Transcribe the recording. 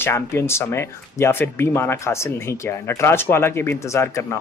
Champion समय या फिर बी मानक हासिल नहीं किया है। नटराज को हालांकि अभी इंतजार करना।